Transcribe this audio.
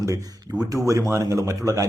YouTube വരുമാനങ്ങളും മറ്റുള്ള